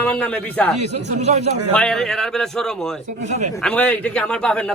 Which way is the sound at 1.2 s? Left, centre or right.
Right.